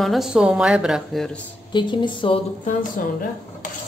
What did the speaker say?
Sonra soğumaya bırakıyoruz. Kekimiz soğuduktan sonra.